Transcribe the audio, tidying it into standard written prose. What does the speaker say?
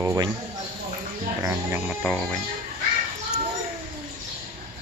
វិញ ប្រើញ៉ុងម៉ូតូវិញ។